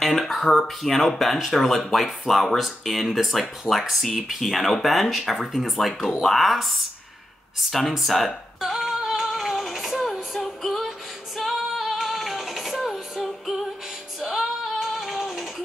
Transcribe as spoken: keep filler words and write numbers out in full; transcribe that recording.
And her piano bench, there are like white flowers in this like plexi piano bench. Everything is like glass. Stunning set. So, so, so good, so, so, so good, so good.